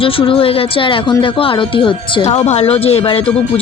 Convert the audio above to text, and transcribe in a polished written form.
শুরু হয়ে গেছে আর এখন দেখো আরতি হচ্ছে। তাও ভালো যে এবারে তবু পুজো।